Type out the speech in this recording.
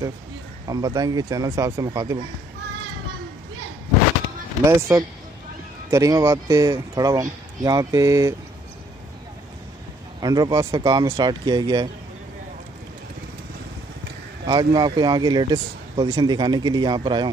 हम बताएंगे कि चैनल से आपसे मुखातिब हूँ। मैं इस वक्त करीमाबाद पे खड़ा हुआ हूँ, यहाँ पे अंडरपास का काम स्टार्ट किया गया है। आज मैं आपको यहाँ की लेटेस्ट पोजीशन दिखाने के लिए यहाँ पर आया हूँ।